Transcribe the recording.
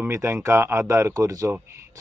तुमी तांकां आदार करचो.